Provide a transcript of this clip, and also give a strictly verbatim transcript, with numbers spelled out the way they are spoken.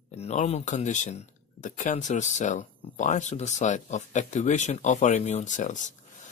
In normal condition, the cancerous cell binds to the site of activation of our immune cells.